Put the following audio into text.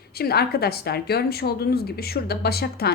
Şimdi arkadaşlar, görmüş olduğunuz gibi şurada başak tane.